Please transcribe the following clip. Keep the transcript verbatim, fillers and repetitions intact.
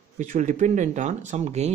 which will dependent on some gain.